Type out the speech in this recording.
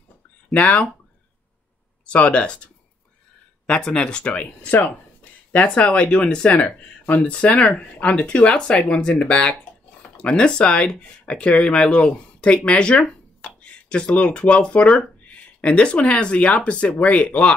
Now, sawdust. That's another story. So, that's how I do in the center. On the center, on the two outside ones in the back, on this side, I carry my little tape measure, just a little 12-footer. And this one has the opposite way it locks.